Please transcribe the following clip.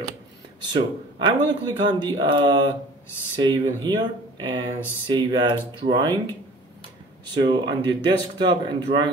So I'm going to click on the save in here and save as drawing. So on the desktop and drawing.